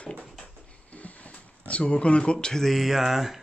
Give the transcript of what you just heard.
So we're going to go up to the